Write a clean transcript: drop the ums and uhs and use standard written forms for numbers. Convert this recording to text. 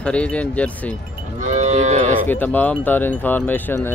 Friesian Jersey, ठीक है। इसकी तमाम तर इंफॉर्मेशन।